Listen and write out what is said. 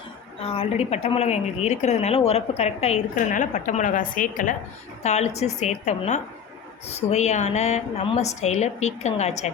Already பட்டை மிளகா எங்களுக்கு இருக்கிறதுனால, உரப்பு கரெக்டாக இருக்கிறதுனால பட்டை மிளகா சேர்க்கலை. தாளித்து சேர்த்தோம்னா சுவையான நம்ம ஸ்டைலில் பீக்கங்காய் சட்னி.